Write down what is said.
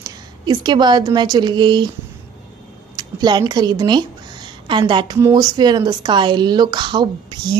इसके बाद मैं चली गई प्लांट खरीदने and the atmosphere in the sky, look how.